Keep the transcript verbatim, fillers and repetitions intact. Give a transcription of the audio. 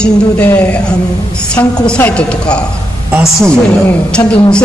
振堂であの参考サイトとか。あ、そうなんだ。うん、ちゃんと載せ。